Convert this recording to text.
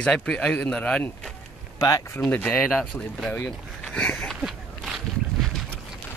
I put out in the run, back from the dead, absolutely brilliant.